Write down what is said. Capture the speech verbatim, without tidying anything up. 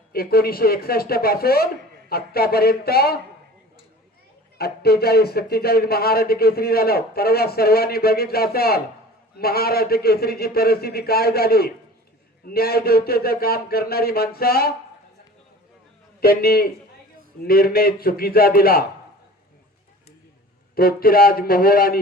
एकोणीसशे एकसष्ट पासून आतापर्यंत अठ्ठेचाळीस सत्तेचाळीस महाराष्ट्र केसरी झालं. परवा सर्वांनी बघितलं असाल महाराष्ट्र केसरीची परिस्थिती काय झाली. न्याय देवतेचं काम करणारी माणसं, त्यांनी निर्णय चुकीचा दिला. पृथ्वीराज मोहोळ आणि.